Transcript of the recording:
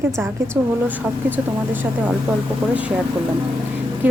যা কিছু হলো সব কিছু তোমাদের সাথে অল্প অল্প করে শেয়ার করলাম।